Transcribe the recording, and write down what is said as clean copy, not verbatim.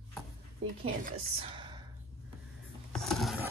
The canvas. So